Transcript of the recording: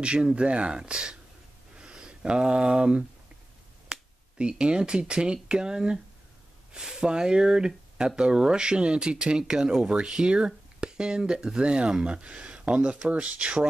Imagine that. The anti-tank gun fired at the Russian anti-tank gun over here, pinned them on the first try.